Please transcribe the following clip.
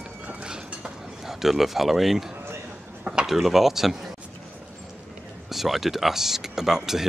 I do love Halloween. I do love autumn. So I did ask about the